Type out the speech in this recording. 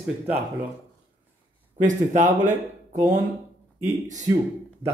Spettacolo! Queste tavole con i Sioux da